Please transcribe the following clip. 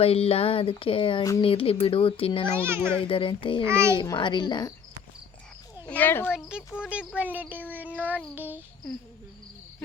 ಇಲ್ಲ, ಅದಕ್ಕೆ ಹಣ್ಣಿರಲಿ ಬಿಡು, ತಿನ್ನೋಣ, ಹುಡುಗರು ಇದ್ದಾರೆ ಅಂತ ಹೇಳಿ ಮಾರಿಲ್ಲ. ನಾವು ಅಜ್ಜಿ ಕೂಡಿಗೆ ಬಂದಿದ್ದೀವಿ ನೋಡಿ.